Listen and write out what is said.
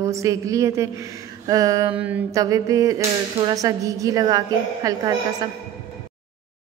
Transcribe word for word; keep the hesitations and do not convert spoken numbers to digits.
वो सेक लिए थे तवे पे थोड़ा सा घी घी लगा के हल्का हल्का सा।